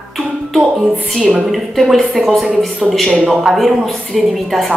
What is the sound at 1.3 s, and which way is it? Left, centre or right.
Speech, centre.